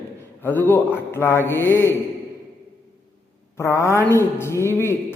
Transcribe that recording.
అదిగో అట్లాగే ప్రాణి జీవి.